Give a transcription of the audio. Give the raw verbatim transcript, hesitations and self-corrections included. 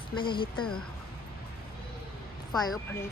ไม่ใช่ heater fireplace.